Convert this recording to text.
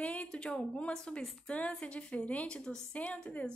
De alguma substância diferente dos 118.